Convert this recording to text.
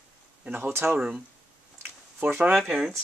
in a hotel room, forced by my parents.